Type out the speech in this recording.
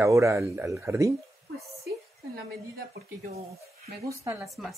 Ahora al jardín. Pues sí, en la medida, porque yo me gustan las